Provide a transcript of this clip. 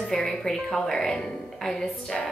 Very pretty color, and I just,